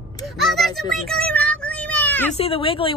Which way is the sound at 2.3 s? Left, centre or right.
Centre.